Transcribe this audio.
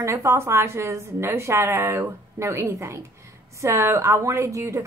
No false lashes, no shadow, no anything. So I wanted you to